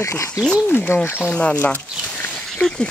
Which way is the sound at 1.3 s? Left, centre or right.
Left.